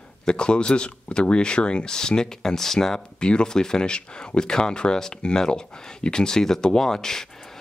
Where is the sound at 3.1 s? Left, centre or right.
Left.